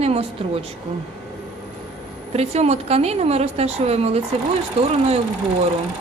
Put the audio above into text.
Строчку. При цьому тканину ми розташовуємо лицевою стороною вгору.